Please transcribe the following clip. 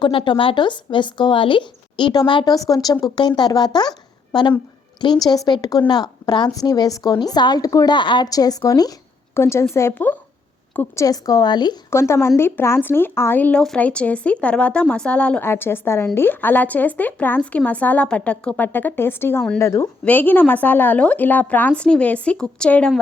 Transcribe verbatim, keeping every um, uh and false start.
కొన్ని టొమాటోస్ వేసుకోవాలి. ఈ టొమాటోస్ కొంచెం కుక్ అయిన తర్వాత మనం క్లీన్ చేసి పెట్టుకున్న ప్రాన్స్ని వేసుకొని, సాల్ట్ కూడా యాడ్ చేసుకొని కొంచెం సేపు కుక్ చేసుకోవాలి. కొంతమంది ప్రాన్స్ని ఆయిల్లో ఫ్రై చేసి తర్వాత మసాలాలు యాడ్ చేస్తారండి. అలా చేస్తే ప్రాన్స్కి మసాలా పట్టక పట్టక టేస్టీగా ఉండదు. వేగిన మసాలాలో ఇలా ప్రాన్స్ని వేసి కుక్ చేయడం.